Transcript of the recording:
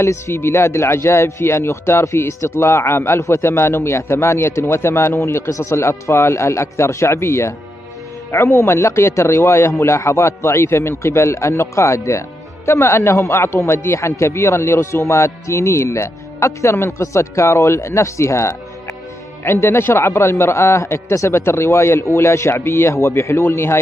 أليس في بلاد العجائب في أن يختار في استطلاع عام 1888 لقصص الأطفال الأكثر شعبية. عموما لقيت الرواية ملاحظات ضعيفة من قبل النقاد، كما أنهم أعطوا مديحا كبيرا لرسومات تينيل أكثر من قصة كارول نفسها. عند نشر عبر المرآة اكتسبت الرواية الأولى شعبية، وبحلول نهاية.